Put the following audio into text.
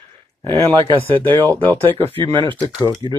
And like I said, they'll take a few minutes to cook. You